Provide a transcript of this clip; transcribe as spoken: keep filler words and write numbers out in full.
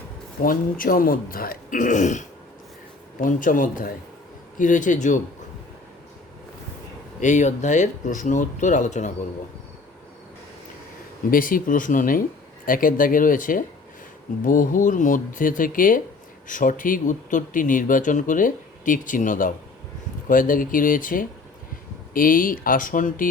পঞ্চম অধ্যায়। পঞ্চম অধ্যায় কি রয়েছে? যোগ। এই অধ্যায়ের প্রশ্ন উত্তর আলোচনা করব। বেশি প্রশ্ন নেই। একের দাগে রয়েছে, বহুর মধ্যে থেকে সঠিক উত্তরটি নির্বাচন করে টিক চিহ্ন দাও। কয়ের দাগে কী রয়েছে? এই আসনটি।